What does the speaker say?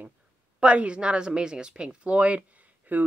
But he's not as amazing as Pink Floyd, who